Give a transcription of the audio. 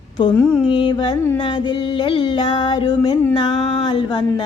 പൊങ്ങി വന്നതില്ലെല്ലാരുമെന്നാൽ വന്ന.